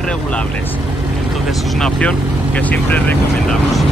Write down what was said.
Regulables. Entonces es una opción que siempre recomendamos.